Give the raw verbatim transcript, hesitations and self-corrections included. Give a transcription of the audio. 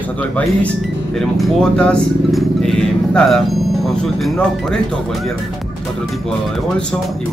A todo el país, tenemos cuotas, eh, nada, consúltennos por esto o cualquier otro tipo de bolso. Y